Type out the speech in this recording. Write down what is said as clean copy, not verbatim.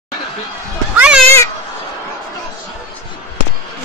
Hola.